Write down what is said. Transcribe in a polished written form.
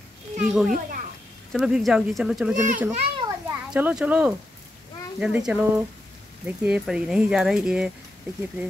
भीगोगी, चलो भीग जाओगी, चलो चलो जल्दी चलो चलो चलो जल्दी चलो। देखिए परी नहीं जा रही है। देखिए।